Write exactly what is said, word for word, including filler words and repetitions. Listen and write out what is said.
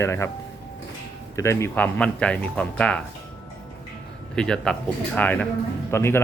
อะไรครับ จะได้มีความมั่นใจมีความกล้า ที่จะตัดผมชายนะ ตอนนี้กำลัง